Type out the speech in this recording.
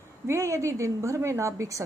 वे यदि दिन भर में ना बिक सके।